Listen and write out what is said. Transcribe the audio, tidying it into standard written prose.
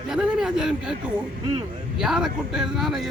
ஜனனி அஜயம் கேட்கவும் யாரை கூட்ட.